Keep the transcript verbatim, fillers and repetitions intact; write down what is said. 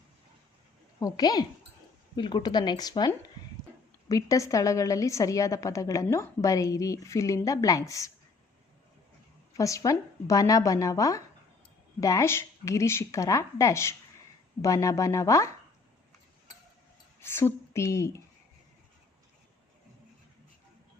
Okay, we'll go to the next one. ಬಿಟ್ಟ ಸ್ಥಳಗಳಲ್ಲಿ ಸರಿಯಾದ ಪದಗಳನ್ನು ಬರೆಯಿರಿ. Fill in the blanks. First one, ಬನ ಬನವ ಡ್ಯಾಶ್ ಗಿರಿಶಿಖರ ಡ್ಯಾಶ್. ಬನ ಬನವ ಸುತ್ತಿ.